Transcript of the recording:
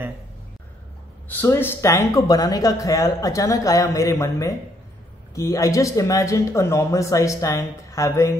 सो इस टैंक को बनाने का ख्याल अचानक आया मेरे मन में कि I just imagined a normal size tank having